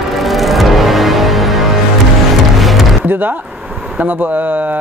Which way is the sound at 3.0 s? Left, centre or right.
Right.